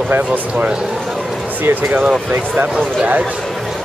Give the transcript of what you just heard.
Huevos for it. See her take a little fake step over the edge.